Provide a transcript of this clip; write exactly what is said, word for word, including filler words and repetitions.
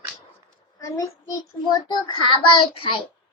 আমি ঠিক মতো খাবার খাই।